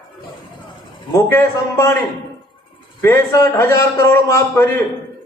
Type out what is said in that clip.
मुकेश अंबानी 65,000 करोड़ माफ करी।